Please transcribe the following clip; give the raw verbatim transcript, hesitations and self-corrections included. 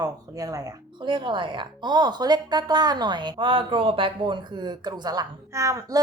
เขาเรียกอะไรอ่ะ เขาเรียกอะไรอ่ะ อ๋อเขาเรียกกล้าๆหน่อยว่า grow a backbone คือกระดูกสันหลัง ห้ามเลิก